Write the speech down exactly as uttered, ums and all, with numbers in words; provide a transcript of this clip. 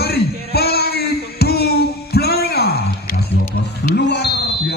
Dari Pelangi Duplangan kasih oplos luar biasa.